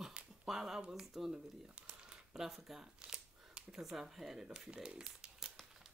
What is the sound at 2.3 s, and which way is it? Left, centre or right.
Speech, centre.